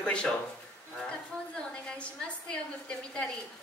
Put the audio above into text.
挥手。何かポーズをお願いします。手を振ってみたり。